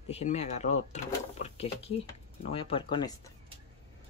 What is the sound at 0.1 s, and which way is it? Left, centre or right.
Speech, left.